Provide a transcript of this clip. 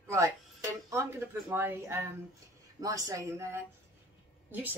Right, then I'm going to put my say in there. You said.